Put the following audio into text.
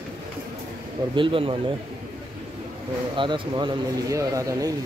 और बिल बनवाना है। तो आधा सामान हमने लिया और आधा नहीं लिया।